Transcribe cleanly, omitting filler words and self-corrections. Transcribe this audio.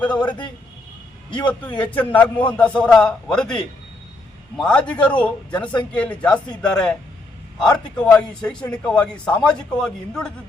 ವರದಿ, ಇವತ್ತು HN Nagamohan Das ಅವರ ವರದಿ, ಮಾದಿಗರು ಜನಸಂಖ್ಯೆಯಲ್ಲಿ ಜಾಸ್ತಿ ಇದ್ದಾರೆ, ಆರ್ಥಿಕವಾಗಿ, ಶೈಕ್ಷಣಿಕವಾಗಿ, ಸಾಮಾಜಿಕವಾಗಿ ಹಿಂದುಳಿದಿದ್ದಾರೆ.